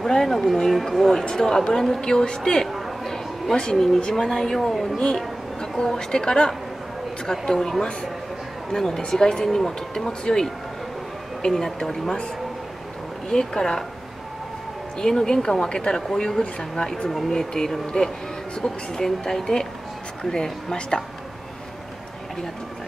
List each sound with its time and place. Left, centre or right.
0.0 s a woman's voice: centre
3.0 s a sound: centre
3.7 s a woman's voice: centre
4.9 s a woman's voice: left
13.3 s a woman's voice: centre
15.0 s a woman's voice: centre